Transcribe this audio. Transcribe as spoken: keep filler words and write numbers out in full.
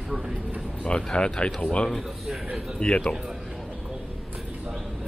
我睇一睇圖啊，呢一度。